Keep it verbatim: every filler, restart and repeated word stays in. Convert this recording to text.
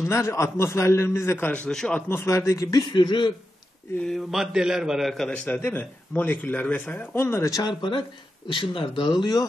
Atmosferlerimizle karşılaşıyor. Atmosferdeki bir sürü e, maddeler var arkadaşlar, değil mi? Moleküller vesaire. Onlara çarparak ışınlar dağılıyor.